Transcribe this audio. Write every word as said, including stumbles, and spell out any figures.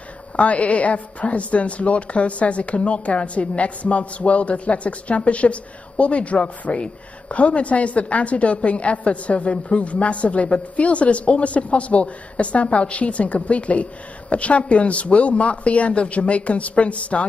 I A A F President Lord Coe says he cannot guarantee next month's World Athletics Championships will be drug-free. Coe maintains that anti-doping efforts have improved massively, but feels it is almost impossible to stamp out cheating completely. The champions will mark the end of Jamaican sprint star